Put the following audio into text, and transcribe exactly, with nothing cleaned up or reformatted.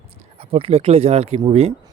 అప్పట్లో ఎక్కలే జనాలకి ఈ మూవీ.